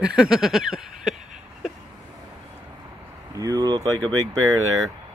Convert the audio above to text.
You look like a big bear there.